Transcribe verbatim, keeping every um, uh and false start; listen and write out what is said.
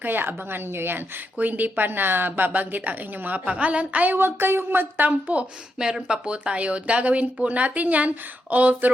Kaya abangan nyo yan. Kung hindi pa nababanggit ang inyong mga pangalan, ay huwag kayong magtampo. Meron pa po tayo. Gagawin po natin yan all through.